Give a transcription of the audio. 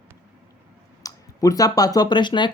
पुढचा पाचवा प्रश्न आहे.